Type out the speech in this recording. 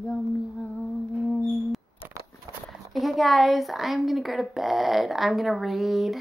Meow, meow. Okay guys, I'm gonna go to bed. I'm gonna read.